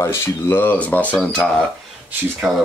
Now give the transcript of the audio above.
She loves my son Ty. She's kind of